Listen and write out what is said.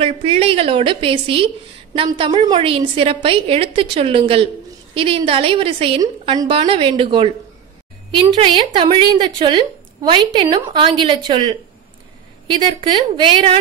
உங்கள் பிள்ளைகளோடு பேசி நம் தமிழ் மொழியின் சிறப்பை எடுத்துச் சொல்லுங்கள். இது இந்த அலைவரிசையின் அன்பான வேண்டுகோள். இன்றைய தமிழீந்த சொல் ஒயிட் என்னும் ஆங்கில சொல். இதற்கு வேறான